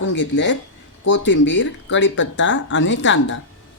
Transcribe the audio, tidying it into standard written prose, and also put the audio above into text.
घेतले आहेत, कोथिंबीर, कढीपत्ता आणि कांदा.